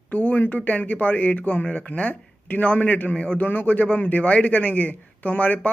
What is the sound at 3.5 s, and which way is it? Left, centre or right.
Speech, left.